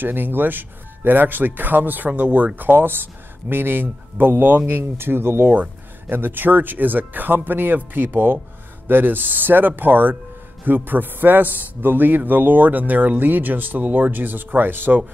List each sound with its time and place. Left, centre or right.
0.0 s speech: right
2.7 s speech: right
5.5 s speech: right